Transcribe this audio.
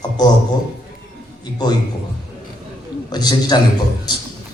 அப்போ அப்போ இப்போ இப்போ வச்சு செஞ்சுட்டாங்க. இப்போ.